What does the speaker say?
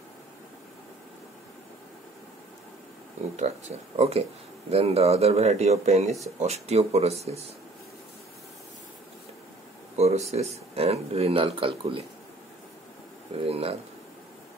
Contracture. Okay. Then the other variety of pain is osteoporosis and renal calculi. Renal